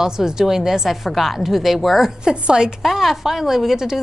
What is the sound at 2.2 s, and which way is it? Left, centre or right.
Speech, centre.